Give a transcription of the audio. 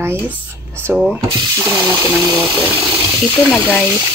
Rice. So, tingnan natin ang water. Ito na guys.